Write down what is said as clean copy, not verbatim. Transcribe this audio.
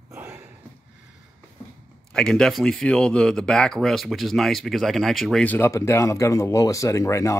I can definitely feel the backrest, which is nice because I can actually raise it up and down. I've got it on the lowest setting right now.